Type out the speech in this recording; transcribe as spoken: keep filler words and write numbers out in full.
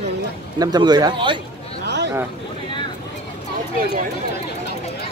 năm trăm người hả? À.